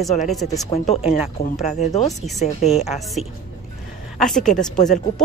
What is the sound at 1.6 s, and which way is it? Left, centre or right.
Speech, centre.